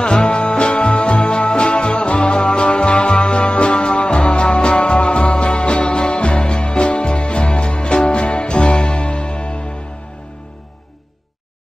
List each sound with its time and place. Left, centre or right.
0.0 s music: left